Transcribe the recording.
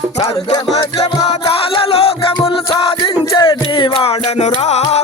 స్వర్గ మధ్య పాతాళ లోకములు సాధించేటి వాడనురా.